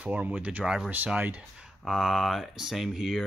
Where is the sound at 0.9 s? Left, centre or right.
Right.